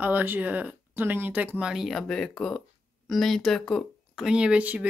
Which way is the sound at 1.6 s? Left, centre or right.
Centre.